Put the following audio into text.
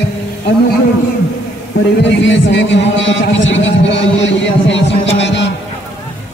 अनुकूल परिवेश में कहूँगा, खचाखच भरा हुआ ये दुनिया का मैदान।